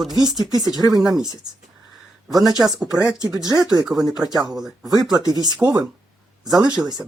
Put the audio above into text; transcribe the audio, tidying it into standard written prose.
200 тисяч гривень на місяць. Водночас у проєкті бюджету, який вони протягували, виплати військовим залишилися.